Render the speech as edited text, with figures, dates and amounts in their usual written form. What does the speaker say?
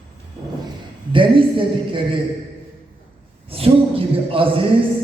Deniz dedikleri su gibi aziz.